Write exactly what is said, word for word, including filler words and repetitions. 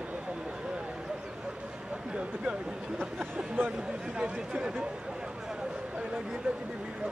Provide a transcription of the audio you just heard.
غلط گا گئی ماڑی جیہی کے جتے اگلا گیت چ۔